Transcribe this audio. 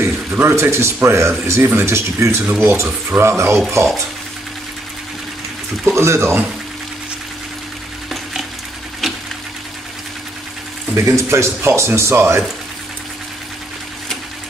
The rotating sprayer is evenly distributing the water throughout the whole pot. If we put the lid on and begin to place the pots inside,